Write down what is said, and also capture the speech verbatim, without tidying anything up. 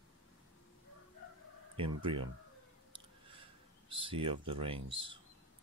Imbrium, Sea of the Rains.